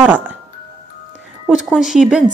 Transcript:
وتكون شي بنت.